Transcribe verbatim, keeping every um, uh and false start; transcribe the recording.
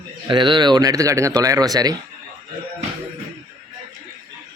அது ஏதோ ஒன்று எடுத்து காட்டுங்க, தொள்ளாயிரரூவா சாரி.